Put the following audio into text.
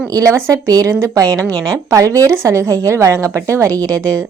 இலவச பேருந்து பயணம் என பல்வேறு சலுகைகள் வழங்கப்பட்டு வருகிறது.